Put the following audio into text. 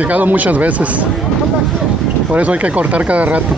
Muchas veces. Por eso hay que cortar cada rato.